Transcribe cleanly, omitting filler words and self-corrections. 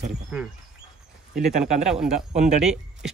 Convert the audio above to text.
ಇಲ್ಲಿ ತನಕ ಅಂದರೆ ಒಂದಡಿ.